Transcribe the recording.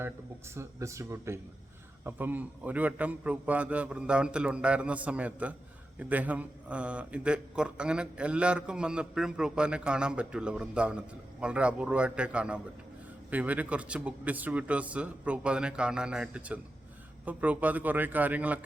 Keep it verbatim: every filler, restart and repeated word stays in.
ആയിട്ട് books distribute ചെയ്യുന്നത്. അപ്പം ഒരു വട്ടം പ്രഭുപാദ വൃന്ദാവനത്തിലുണ്ടായിരുന്ന സമയത്ത് ഇദ്ദേഹം ആ, ഇത് കുറ- അങ്ങനെ എല്ലാവർക്കും വന്ന് എപ്പോഴും പ്രഭുപാദിനെ കാണാൻ പറ്റില്ല. വൃന്ദാവനത്തിൽ വളരെ അപൂർവമായിട്ടേ കാണാൻ പറ്റും. അപ്പോൾ ഇവർ കുറച്ച് ബുക്ക് ഡിസ്ട്രിബ്യൂട്ടേഴ്സ് പ്രഭുപാദിനെ കാണാനായിട്ട് ചെന്നു. അപ്പോൾ പ്രഭുപാദ് കുറേ കാര്യങ്ങളൊക്കെ.